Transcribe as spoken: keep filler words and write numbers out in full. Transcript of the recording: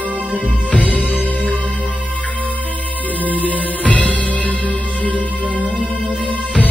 Cansé de llamarte.